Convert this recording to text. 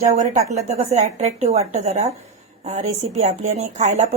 वगैरे टाकलं तर कसं अट्रॅक्टिव्ह वाटतं जरा रेसिपी आपली आणि खायला पण.